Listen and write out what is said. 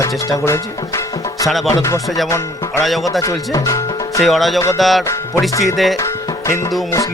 চেষ্টা করেছি। সারা ভারতবর্ষে যেমন অরাজকতা চলছে, সেই অরাজকতার পরিস্থিতিতে হিন্দু মুসলিম।